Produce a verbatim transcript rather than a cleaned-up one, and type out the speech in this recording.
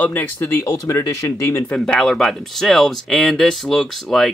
Up next to the Ultimate Edition Demon Finn Balor by themselves, and this looks like